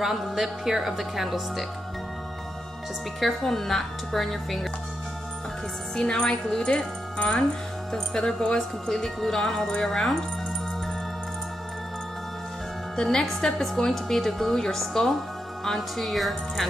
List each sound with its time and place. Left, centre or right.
0.0 s speech: centre
3.2 s speech: centre
5.9 s a woman's voice: centre
7.9 s a woman's voice: centre
12.9 s a woman's voice: centre